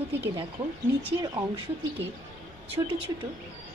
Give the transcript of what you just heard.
থেকে দেখো, নিচের অংশ থেকে ছোট ছোট।